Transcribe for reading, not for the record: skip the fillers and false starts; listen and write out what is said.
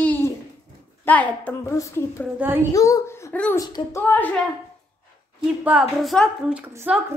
Да, я там бруски продаю, ручки тоже. Типа брусок, ручка, брусок.